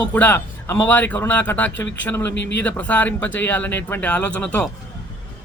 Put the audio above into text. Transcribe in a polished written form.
కూడా అమ్మవారి కరుణా కటాక్ష వీక్షణములు మీ మీద ప్రసారింపచేయాలనేటువంటి ఆలోచనతో.